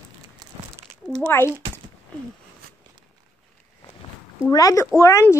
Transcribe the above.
White, red, orange.